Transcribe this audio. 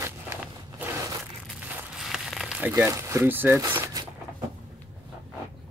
I got 3 sets.